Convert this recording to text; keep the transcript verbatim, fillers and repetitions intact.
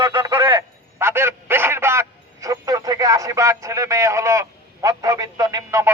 অর্জন করে, তাদের বেশিরভাগ সত্তর থেকে আশি ভাগ ছেলে মেয়ে হলো মধ্যবিত্ত, নিম্ন।